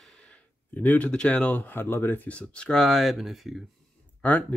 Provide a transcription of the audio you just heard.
If you're new to the channel, I'd love it if you subscribe, and if you aren't new